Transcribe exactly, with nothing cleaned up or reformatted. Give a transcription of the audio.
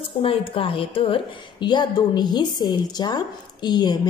कुणा इतका आहे? तर या दोन्ही सेलच्या ई एम.